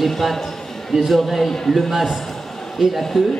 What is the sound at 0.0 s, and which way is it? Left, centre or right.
A man's voice, centre.